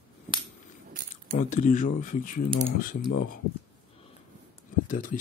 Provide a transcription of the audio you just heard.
Intelligent, affectueux, non, c'est mort. Peut-être.